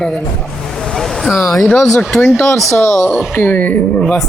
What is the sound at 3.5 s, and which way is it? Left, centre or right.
Speech, left.